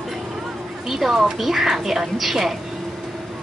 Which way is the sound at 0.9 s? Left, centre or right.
Centre.